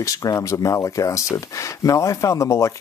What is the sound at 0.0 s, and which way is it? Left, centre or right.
Speech, left.